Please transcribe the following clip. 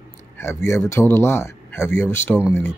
Have you ever told a lie? Have you ever stolen anything?